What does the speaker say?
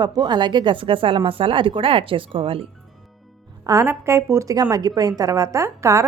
పప్పు అలాగే గసగసాల మసాలా అది కూడా యాడ్ చేసుకోవాలి. ఆనపకాయ పూర్తిగా మగ్గిపోయిన తర్వాత కారం.